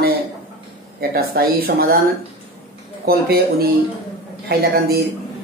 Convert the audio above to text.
একটা স্থায়ী সমাধান কল্পে উনি হাইলাকান্দির।